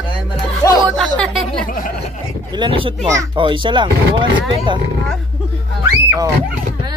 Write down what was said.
Ilan na shoot mo? Oh, isa lang. Kuha ka ng 50. Oh.